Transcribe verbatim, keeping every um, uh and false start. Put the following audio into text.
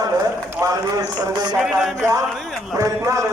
माननीय संजय काकांच्या प्रयत्नाने.